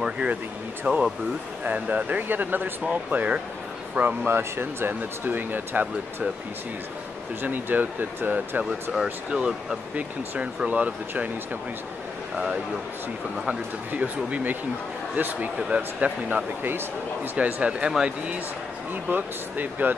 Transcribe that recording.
We're here at the Yitoa booth, and they're yet another small player from Shenzhen that's doing tablet PCs. If there's any doubt that tablets are still a big concern for a lot of the Chinese companies, you'll see from the hundreds of videos we'll be making this week that that's definitely not the case. These guys have MIDs, ebooks, they've got